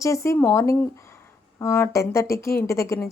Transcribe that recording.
వచ్చేసి మార్నింగ్ 10:30కి ఇంటి దగ్గర నుంచి.